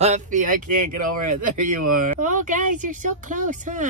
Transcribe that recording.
I can't get over it. There you are. Oh, guys, you're so close, huh?